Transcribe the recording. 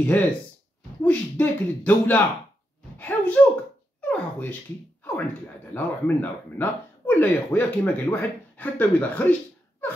جهاز؟ واش داك للدولة؟ حاوزوك، روح أخويا شكي، هاو عندك العدالة، روح منا روح منا. ولا يا خويا كيما قال واحد، حتى وإذا خرجت. ما.